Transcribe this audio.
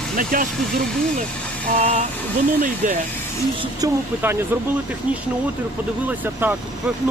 Натяжку зробили, а воно не йде. І в чому питання? Зробили технічний отвір, подивилися так. Ну,